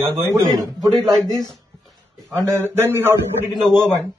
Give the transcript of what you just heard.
We are going to put it like this, and then we have to put it in the oven.